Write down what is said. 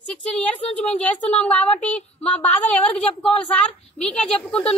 16 years నుంచి మేము చేస్తున్నాం కాబట్టి మా బాధలు ఎవరికి చెప్పుకోవాలి సార్? మీకే చెప్పుకుంటున్నాం.